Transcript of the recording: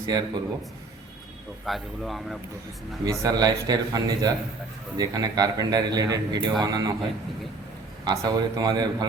Share করব। তো কাজগুলো আমরা প্রফেশনাল বিশাল লাইফস্টাইল ফার্নিচার, যেখানে carpenter related video বানানো হয়। আশা করি তোমাদের ভালো।